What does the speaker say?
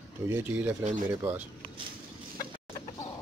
तो ये चीज़ है फ्रेंड मेरे पास।